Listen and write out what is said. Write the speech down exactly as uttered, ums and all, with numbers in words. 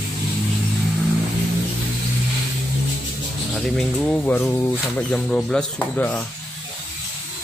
Hari Minggu baru sampai jam dua belas sudah.